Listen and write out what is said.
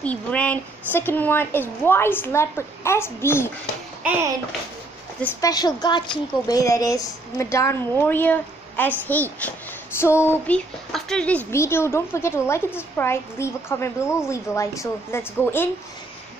Brand. Second one is Wise Leopard SB, and the special Gachinko Bey, that is Medan Warrior SH. So after this video, don't forget to like and subscribe, leave a comment below, leave a like. So let's go in.